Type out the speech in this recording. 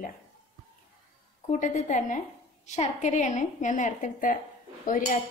കൂട്ടത്തിൽ തന്നെ ശർക്കരയാണ് ഞാൻ നേരത്തെ എടുത്ത ഒരു